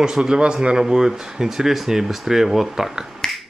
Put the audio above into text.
Что для вас, наверное, будет интереснее и быстрее вот так.